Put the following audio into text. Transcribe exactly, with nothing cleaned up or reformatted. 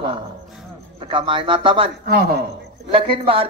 तो कमाई माता बन। हो। लेकिन बाहर।